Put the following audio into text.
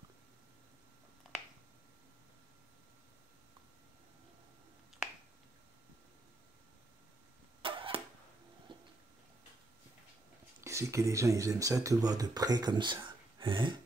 Tu sais que les gens, ils aiment ça, te voir de près comme ça, hein?